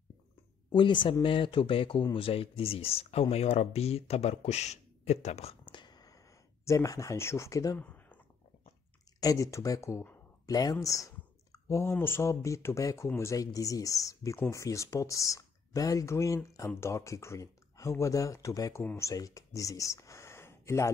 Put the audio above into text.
واللي سماه tobacco mosaic disease أو ما يعرف به تبرقش التبغ. زي ما إحنا هنشوف كده، ادي ال tobacco plants وهو مصاب بال tobacco mosaic disease، بيكون فيه spots pale green and dark green. هو ده tobacco mosaic disease اللي.